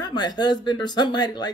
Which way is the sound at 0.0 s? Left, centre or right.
Centre.